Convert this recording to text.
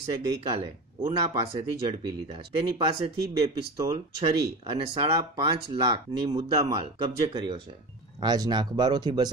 ગઈકાલે ઉના પાસેથી ઝડપી લીધા છે. તેની પાસેથી 2 પિસ્તોલ, છરી અને 5.5 લાખની મુદ્દામાલ કબજે કર્યો છે. આજના અખબારોથી બસ.